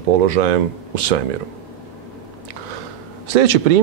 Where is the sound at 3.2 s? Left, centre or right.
Right.